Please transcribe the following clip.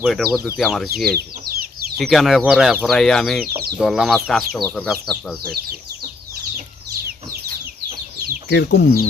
এটার পদ্ধতি আমার শিখাইছে। শিখানোর পরে পরে আমি ধরলাম আজকে 8 বছর গাছ কাটতে আর কি। কিরকম?